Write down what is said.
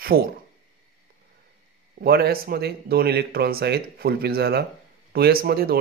4. 1sमध्ये दोन इलेक्ट्रॉन्स आहेत, फुलफिल झाला. 2sमध्ये दोन.